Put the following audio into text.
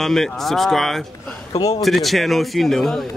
Comment, subscribe to the channel if you're new.